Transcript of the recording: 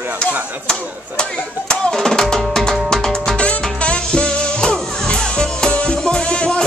Come on, it's a party.